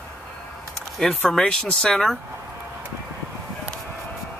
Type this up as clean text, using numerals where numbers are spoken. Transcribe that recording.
Information Center.